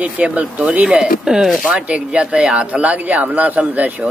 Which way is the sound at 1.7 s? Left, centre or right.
Right.